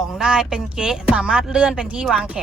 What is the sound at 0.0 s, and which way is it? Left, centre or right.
Speech, centre.